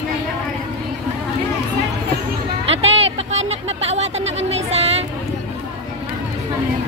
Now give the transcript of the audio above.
Ate, pakuanak, mapaawatan na kan maysa.